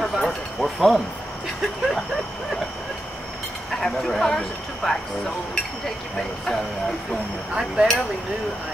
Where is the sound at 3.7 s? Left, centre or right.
Centre.